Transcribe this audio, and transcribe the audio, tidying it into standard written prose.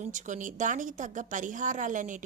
ఉంచుకొని దానికి తగ్గ పరిహారాలు అనేటివి.